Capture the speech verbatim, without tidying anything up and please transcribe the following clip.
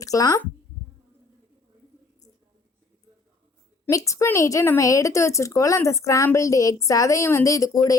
Mix பண்ணிவிட்டு நம்ம எடுத்து வச்சுருக்கோம்ல அந்த ஸ்க்ராம்பிள்டு எக்ஸ், அதையும் வந்து இது கூட.